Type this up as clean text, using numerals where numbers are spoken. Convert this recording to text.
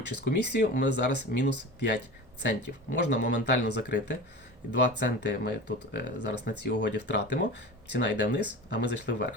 З комісією ми зараз мінус 5 центів. Можна моментально закрити. 2 центи ми тут зараз на цій угоді втратимо. Ціна йде вниз, а ми зайшли вверх.